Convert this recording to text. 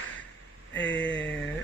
E